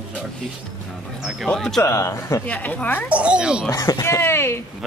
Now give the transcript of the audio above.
Onze artiest. Nou, dan ga ik er wel Hoppata. Ja, echt waar? Ja hoor. Yay!